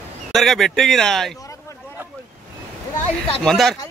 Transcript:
तर काय भेटते की नाही मंदार?